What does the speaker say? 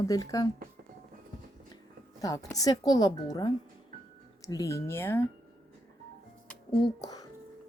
Моделька. Так, це колабура, лінія, УК.